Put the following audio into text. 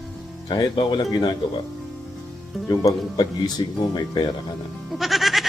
Kahit ba walang ginagawa, yung bang paggising mo may pera ka na.